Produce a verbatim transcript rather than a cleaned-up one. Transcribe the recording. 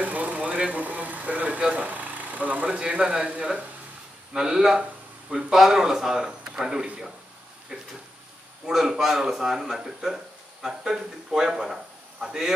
നൂറ് മൂന്നിനെയും കൂട്ടുമ്പോൾ വരുന്ന വ്യത്യാസമാണ്. അപ്പോൾ നമ്മൾ ചെയ്യേണ്ടതെന്നു വെച്ച് കഴിഞ്ഞാൽ നല്ല ഉൽപാദനമുള്ള സാധനം കണ്ടുപിടിക്കുക. ഏറ്റവും കൂടുതൽ ഉൽപാദനമുള്ള സാധനം നട്ടിട്ട് നട്ടിട്ട് പോയാൽ പോരാ, അതേ.